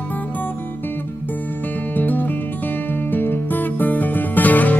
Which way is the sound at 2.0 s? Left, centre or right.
Left.